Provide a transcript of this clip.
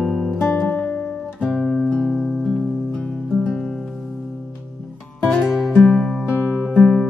(no speech)